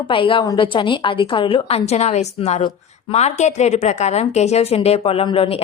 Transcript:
పైగా ఉండొచ్చని అధికారులు అంచనా వేస్తున్నారు. మార్కెట్ రేటు ప్రకారం కేశవ్ షిండే పొలంలోని